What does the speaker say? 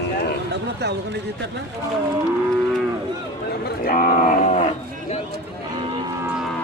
డబ్బులు వస్తాయి అవసరం చెప్తే అట్లా.